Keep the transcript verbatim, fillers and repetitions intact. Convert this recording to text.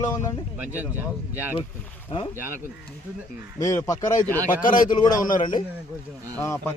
ఉందండి? ఆ? మీరు పక్క రైతులు పక్క రైతులు కూడా ఉన్నారండి. ఆ, పక్క.